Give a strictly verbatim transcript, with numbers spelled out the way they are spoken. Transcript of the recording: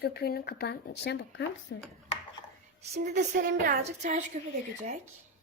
Köpüğünün kapağının içine bakar mısın? Şimdi de Selin birazcık tıraş köpüğü dökecek.